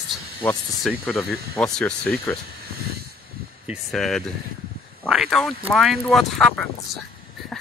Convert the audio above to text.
What's your secret? He said, I don't mind what happens.